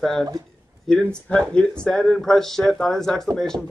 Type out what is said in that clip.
He didn't. Stan didn't press shift on his exclamation.